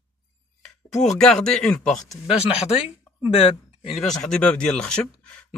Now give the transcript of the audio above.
Pour garder une porte، باش نحضي باب، يعني باش نحضي باب ديال الخشب.